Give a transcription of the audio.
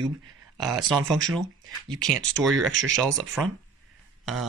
It's non-functional. You can't store your extra shells up front.